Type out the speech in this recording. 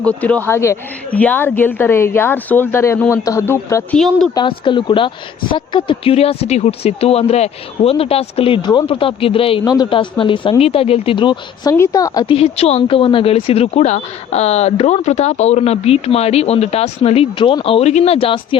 ಗೊತ್ತಿರೋ ಹಾಗೆ ಯಾರು ಗೆಲ್ತಾರೆ, ಯಾರು ಸೋಲ್ತಾರೆ ಅನ್ನುವಂತಹದ್ದು ಪ್ರತಿಯೊಂದು ಟಾಸ್ಕಲ್ಲೂ ಕೂಡ ಸಖತ್ ಕ್ಯೂರಿಯಾಸಿಟಿ ಹುಟ್ಟಿಸಿತ್ತು. ಅಂದರೆ ಒಂದು ಟಾಸ್ಕಲ್ಲಿ ಡ್ರೋನ್ ಪ್ರತಾಪ್ ಗೆದ್ರೆ ಇನ್ನೊಂದು ಟಾಸ್ಕ್ನಲ್ಲಿ ಸಂಗೀತ ಗೆಲ್ತಿದ್ರು. ಸಂಗೀತ ಅತಿ ಹೆಚ್ಚು ಅಂಕವನ್ನು ಗಳಿಸಿದ್ರು ಕೂಡ ಡ್ರೋನ್ ಪ್ರತಾಪ್ ಅವರನ್ನ ಬೀಟ್ ಮಾಡಿ ಒಂದು ಟಾಸ್ಕ್ನಲ್ಲಿ ಡ್ರೋನ್ ಅವರಿಗಿನ್ನ ಜಾಸ್ತಿ.